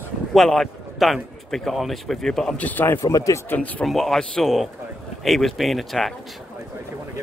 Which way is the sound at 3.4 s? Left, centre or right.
Left.